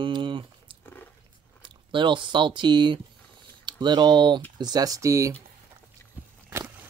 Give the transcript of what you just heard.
Little salty, little zesty.